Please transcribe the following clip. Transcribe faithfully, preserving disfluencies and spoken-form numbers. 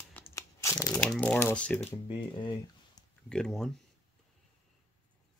Got one more. Let's see if it can be a good one.